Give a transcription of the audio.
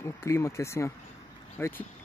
O clima aqui assim, ó. Olha que.